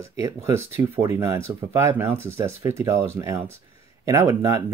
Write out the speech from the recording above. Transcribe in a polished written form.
It was $249. So for 5 ounces, that's $50 an ounce. And I would not